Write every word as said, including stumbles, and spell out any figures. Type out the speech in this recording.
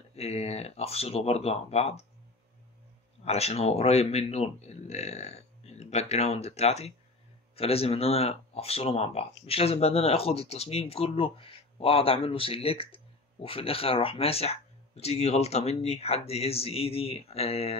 آه، افصله برضو عن بعض علشان هو قريب من لون ال background بتاعتي، فلازم ان أنا افصلهم عن بعض. مش لازم بقى ان أنا اخد التصميم كله واقعد اعمل له select وفي الآخر أروح ماسح وتيجي غلطة مني، حد يهز ايدي. آه.